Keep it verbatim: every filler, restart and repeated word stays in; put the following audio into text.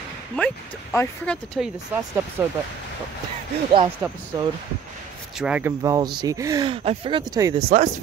Might I forgot to tell you this last episode, but last episode, Dragon Ball Z. I forgot to tell you this last.